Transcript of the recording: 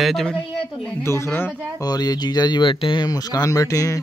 दूसरा, और ये जीजा जी बैठे हैं, मुस्कान बैठे हैं।